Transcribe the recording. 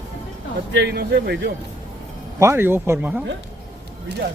27નો છે ભાઈ, જો. ભારી ઓફરમાં. હા. બીજા.